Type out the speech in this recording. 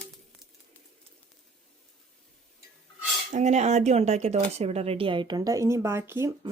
അങ്ങനെ ആദ്യം ഉണ്ടാക്കിയ ദോശ ഇവിടെ റെഡി ആയിട്ടുണ്ട്. ഇനി ബാക്കിയും